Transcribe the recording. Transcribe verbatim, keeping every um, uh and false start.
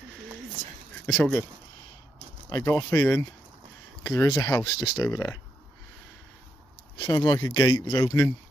It's all good. I got a feeling, because there is a house just over there. Sounds like a gate was opening.